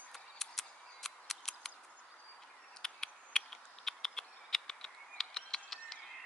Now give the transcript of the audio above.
(no speech)